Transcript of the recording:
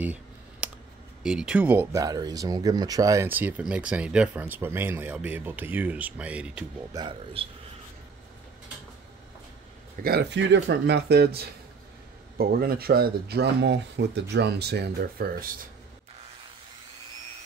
82 volt batteries, and we'll give them a try and see if it makes any difference, but mainly I'll be able to use my 82 volt batteries. I got a few different methods, but we're going to try the Dremel with the drum sander first.